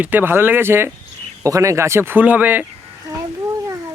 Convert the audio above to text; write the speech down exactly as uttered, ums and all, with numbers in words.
ফিরতে ভালো লেগেছে? ওখানে গাছে ফুল হবে। হ্যাঁ।